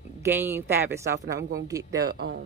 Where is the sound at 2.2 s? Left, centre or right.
Right.